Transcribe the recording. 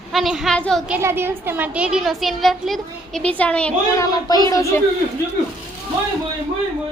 અને હા, જો કેટલા દિવસ તેમાં ટેડીનો સીન નથી લીધો, એ બિચારો અહીંયા ખૂણામાં પડ્યો છે.